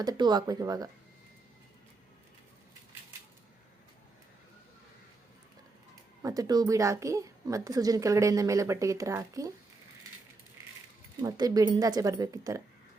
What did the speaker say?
ಮತ್ತು 2 ಹಾಕ್ಬೇಕು ಇವಾಗ. ಮತ್ತು 2 ಬೀಡ್ ಹಾಕಿ ಮತ್ತು ಸೂಜಿನ ಕೆಳಗಡೆಯಿಂದ ಮೇಲೆ ಬಟ್ಟೆಗೆ ಈ ಥರ ಹಾಕಿ ಮತ್ತು ಬೀಡಿಂದ ಆಚೆ ಬರಬೇಕು ಈ ಥರ.